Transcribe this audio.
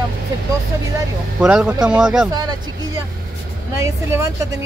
Ser todos solidarios. Por algo estamos acá. La chiquilla, nadie se levanta.